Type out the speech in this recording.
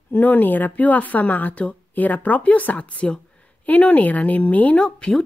Non era più affamato, era proprio sazio e non era nemmeno più